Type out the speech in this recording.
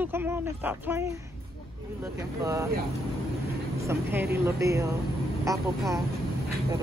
Come on and stop playing. We're looking for some Patti LaBelle apple pie.